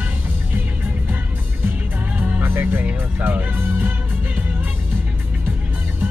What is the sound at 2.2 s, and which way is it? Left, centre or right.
Music, right.